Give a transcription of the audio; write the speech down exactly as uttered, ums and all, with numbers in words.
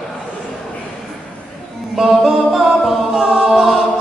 Ba ba ba ba.